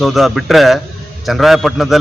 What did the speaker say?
ಸೌಧ ಬಿಟ್ಟರೆ ಚನ್ನರಾಯಪಟ್ಟಣದಲ್ಲಿ.